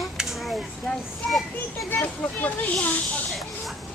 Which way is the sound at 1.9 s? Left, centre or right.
Left.